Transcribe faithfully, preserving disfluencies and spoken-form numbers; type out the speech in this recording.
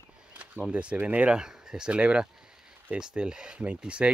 Donde se venera, se celebra este, el veintiséis.